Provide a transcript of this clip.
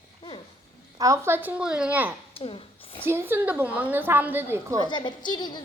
9살 친구 중에 진순도 못 먹는 사람들도 있고. 맞아, 맵찔이도.